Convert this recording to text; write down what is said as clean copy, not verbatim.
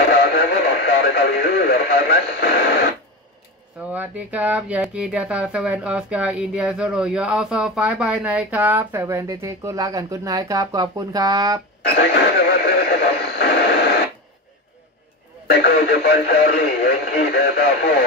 7 Oscar Italy Zulu, your 59. สวัสดีครับ Yankee Delta 7 Oscar India Zulu, you also 5 by 9 ครับ 7 3 good luck and good night ครับ ขอบคุณครับ Thank you, 7 3 Echo Japan Charlie, Yankee Delta 4.